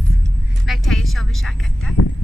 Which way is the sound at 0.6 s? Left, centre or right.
Centre.